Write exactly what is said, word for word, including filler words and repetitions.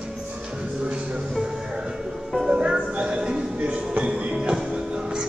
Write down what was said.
I, I think it's because she's getting makeup, but not.